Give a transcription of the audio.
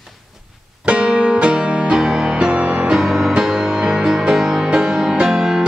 (no speech)